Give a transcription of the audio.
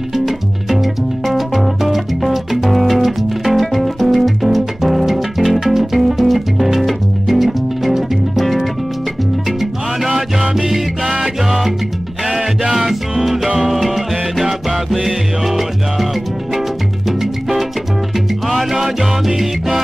Ọlọ́jọ́ mi kájọ, ẹ̀dá sùn lọ, ẹ̀dá gbàgbé ọ̀la o. Ọlọ́jọ́ mi.